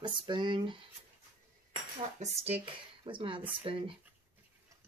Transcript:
My spoon, got my stick. Where's my other spoon?